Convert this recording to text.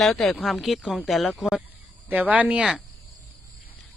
แล้วแต่ความคิดของแต่ละคน แต่ว่าเนี่ย